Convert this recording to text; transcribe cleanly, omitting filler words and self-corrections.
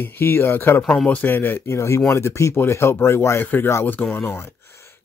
He cut a promo saying that, you know, he wanted the people to help Bray Wyatt figure out what's going on.